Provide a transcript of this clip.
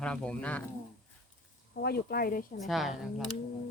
ครับผมนะ เพราะว่าอยู่ใกล้ด้วยใช่ไหมคะ ใช่นะครับ